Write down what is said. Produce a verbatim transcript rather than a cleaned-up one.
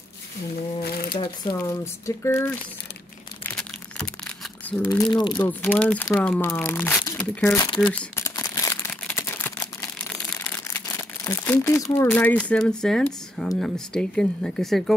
And then I got some stickers. So, you know, those ones from um, the characters. I think these were ninety-seven cents, if I'm not mistaken. Like I said, go.